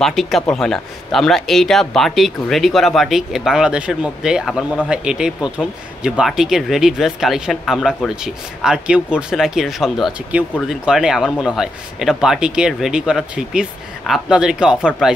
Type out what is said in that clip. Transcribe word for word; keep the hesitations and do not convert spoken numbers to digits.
Batik কাপড় হয় না। তো আমরা এইটা বাটিক রেডি করা বাটিক, বাংলাদেশের মধ্যে আমার মনে হয় এটাই প্রথম যে বাটিকের ready dress collection আমরা করেছি। আর কেউ করছে নাকি এটা সন্দেহ আছে, কেউ কোনোদিন করে নাই আমার মনে হয়। এটা বাটিকের রেডি করা থ্রি পিস আপনাদেরকে অফার প্রাইস।